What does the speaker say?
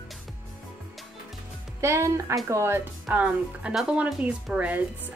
Then I got another one of these breads.